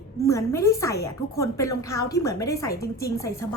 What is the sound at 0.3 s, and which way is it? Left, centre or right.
A woman's voice, centre.